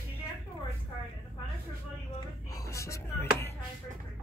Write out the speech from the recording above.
TJX Rewards card, and upon approval, you will receive Oh, this is pretty.